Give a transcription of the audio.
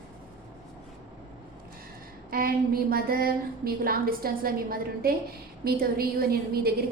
And me mother, మీకు long డిస్టెన్స్లో మీ mother ఉంటే మీతో రీయూనియన్, మీ దగ్గరికి.